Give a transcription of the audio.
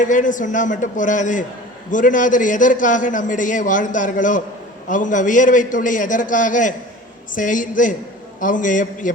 சொன்னால் மட்டும் போராது. குருநாதர் எதற்காக நம்மிடையே வாழ்ந்தார்களோ, அவங்க வியர்வை துளி எதற்காக செய்து அவங்க.